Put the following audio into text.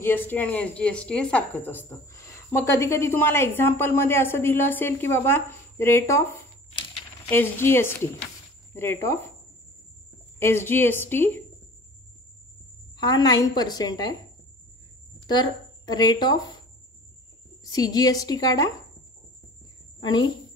GST आणि SGST हे सारखंच असतं. मग कधी कधी तुम्हाला एक्झाम्पलमध्ये असं दिलं असेल की बाबा, rate of SGST हा 9% आहे, तर rate of CGST काढा आणि.